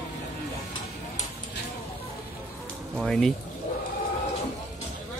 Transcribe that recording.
Wah, ini.